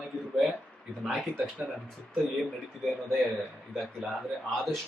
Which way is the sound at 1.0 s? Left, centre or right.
Centre.